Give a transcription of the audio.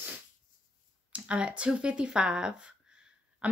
I'm at 255. I'm